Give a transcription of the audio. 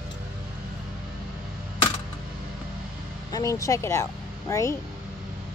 I mean, check it out, right?